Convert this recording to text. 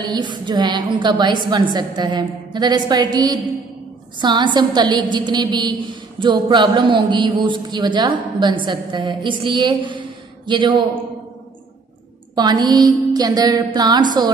तकलीफ जो है उनका बाइस बन सकता है। मतलब रेस्पिरेटरी, सांस से मुतल्लिक जितने भी जो प्रॉब्लम होंगी वो उसकी वजह बन सकता है। इसलिए ये जो पानी के अंदर प्लांट्स और